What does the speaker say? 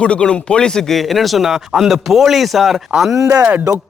கொடுக்கணும் போலீஸுக்கு. என்னன்னு சொன்னா அந்த போலீசார் அந்த